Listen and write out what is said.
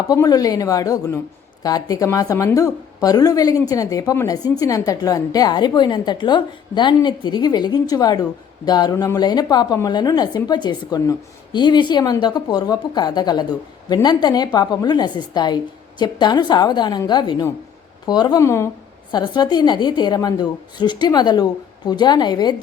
పాపములు లేనివాడు అగును. కార్తీక మాసమందు పరులు వెలిగించిన దీపము నశించినంతట్లో, అంటే ఆరిపోయినంతట్లో దానిని తిరిగి వెలిగించువాడు దారుణములైన పాపములను నశింపచేసుకొన్ను. ఈ విషయమందొక పూర్వపు కథ గలదు. విన్నంతనే పాపములు నశిస్తాయి. చెప్తాను, సావధానంగా విను. పూర్వము సరస్వతీ నదీ తీరమందు సృష్టి మొదలు పూజా నైవేద్య.